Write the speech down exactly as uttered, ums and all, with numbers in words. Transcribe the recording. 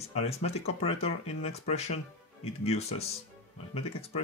Arithmetic operator in an expression, it gives us arithmetic expression.